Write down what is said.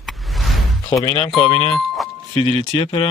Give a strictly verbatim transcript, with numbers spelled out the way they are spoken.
خب اینم کابین Fidelity.